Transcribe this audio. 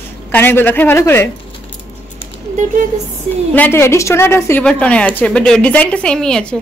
কানের দেখাই ভালো করে। দুটোই তো সেম। না, এটা রেডিশ টোনে, এটা সিলভার টোনে আছে, বাট ডিজাইনটা সেমই আছে।